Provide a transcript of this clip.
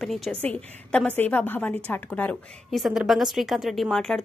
పంపిణీ చేసి తమ సేవాభావాన్ని చాటుకున్నారు. ఈ సందర్భంగా శ్రీకాంత్ రెడ్డి మాట్లాడుతూ.